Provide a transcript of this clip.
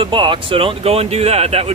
The box, so don't go and do that. That would